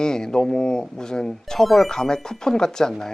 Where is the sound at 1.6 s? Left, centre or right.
Centre.